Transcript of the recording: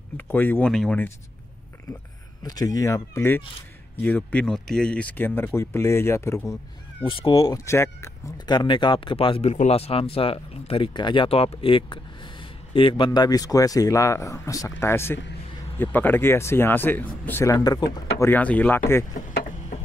कोई वो नहीं होनी चाहिए यहाँ पे प्ले। ये जो पिन होती है इसके अंदर कोई प्ले या फिर उसको चेक करने का आपके पास बिल्कुल आसान सा तरीका है। या तो आप एक बंदा भी इसको ऐसे हिला सकता है, ऐसे ये पकड़ के ऐसे यहाँ से सिलेंडर को और यहाँ से हिला के।